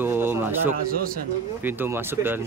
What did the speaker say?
Pintu masuk dan.